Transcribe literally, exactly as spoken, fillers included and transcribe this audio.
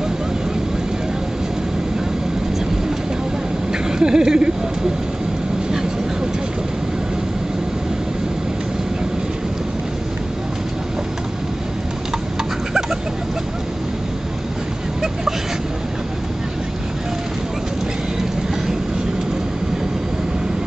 The whole way. No, the whole take.